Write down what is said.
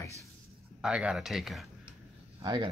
I gotta take a